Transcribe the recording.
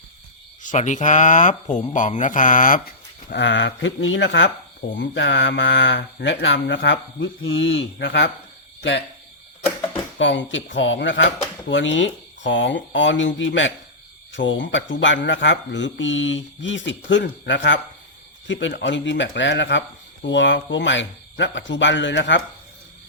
สวัสดีครับ ผมบอมนะครับ คลิปนี้นะครับ ผมจะมาแนะนำนะครับ วิธีนะครับ แกะ กล่องเก็บของนะครับ ตัวนี้ของ All New D-Max โฉมปัจจุบันนะครับ หรือปี 20 ขึ้นนะครับ ที่เป็น All New D-Max แล้วนะครับ ตัวใหม่ณปัจจุบันเลยนะครับ